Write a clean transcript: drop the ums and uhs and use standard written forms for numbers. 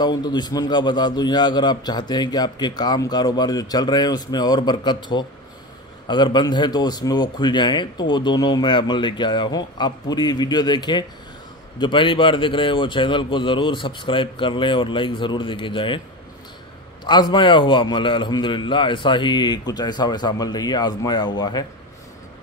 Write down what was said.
तो दुश्मन का बता दूं, या अगर आप चाहते हैं कि आपके काम कारोबार जो चल रहे हैं उसमें और बरकत हो, अगर बंद है तो उसमें वो खुल जाएं, तो वो दोनों मैं अमल लेके आया हूँ। आप पूरी वीडियो देखें। जो पहली बार देख रहे हैं वो चैनल को ज़रूर सब्सक्राइब कर लें और लाइक ज़रूर देके जाएँ। आजमाया हुआ अमल है अल्हम्दुलिल्लाह, ऐसा ही कुछ ऐसा वैसा अमल नहीं है, आजमाया हुआ है।